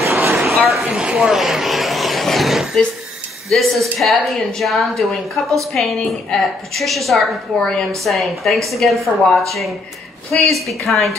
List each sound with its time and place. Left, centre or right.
0.3 s a sound: centre
0.9 s vehicle: centre
3.4 s a woman's voice: centre
10.3 s a woman's voice: centre